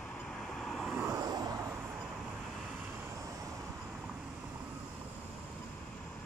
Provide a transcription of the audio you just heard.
(no speech)